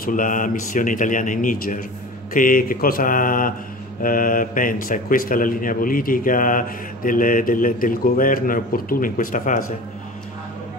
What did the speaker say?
Sulla missione italiana in Niger. Che cosa pensa? È questa la linea politica del governo? È opportuno in questa fase?